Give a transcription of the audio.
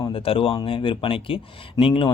வந்து தருவாங்க விற்பனைக்கு. நீங்களும்.